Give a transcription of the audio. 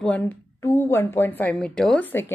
1 to 1.5 meters. Second.